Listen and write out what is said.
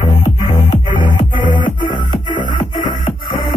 (no speech)